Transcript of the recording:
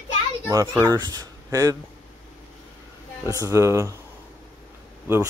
My first head. This is a little